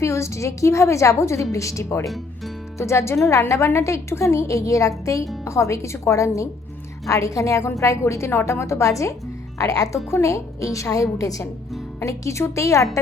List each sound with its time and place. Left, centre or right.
0.0 s a woman's voice: left
1.5 s speech: left
2.0 s speech: centre
2.7 s a woman's voice: left
9.6 s a woman's voice: left